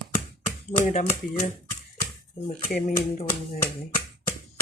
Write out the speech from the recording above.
มือดำปีเลย หมึกเคมีโดนมือแบบนี้